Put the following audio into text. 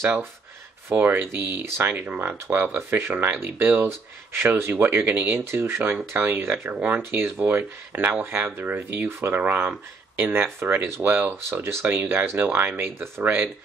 Itself for the CyanogenMod 12 official nightly builds, shows you what you're getting into, telling you that your warranty is void, and I will have the review for the ROM in that thread as well. So just letting you guys know I made the thread.